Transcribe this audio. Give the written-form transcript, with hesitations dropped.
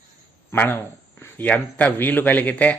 మనం ఎంత వీలు కలిగితే.